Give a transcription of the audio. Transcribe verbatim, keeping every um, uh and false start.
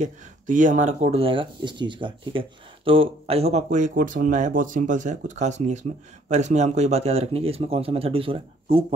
है, तो ये हमारा कोड हो जाएगा इस चीज़ का, ठीक है। तो I hope आपको ये कोड समझ में आया, बहुत सिंपल सा है, कुछ खास नहीं है इसमें। पर इसमें हमको ये बात याद रखनी है कि इसमें कौन सा मेथड यूज़ हो रहा है, टू।